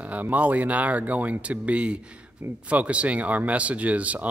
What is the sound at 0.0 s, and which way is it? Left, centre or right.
Speech, right.